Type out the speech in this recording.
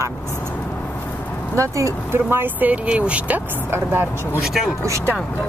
Na tai pirmai serijai užteks, ar dar čia? Užtenka. Užtenka.